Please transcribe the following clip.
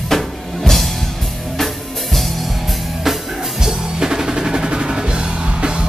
(no speech)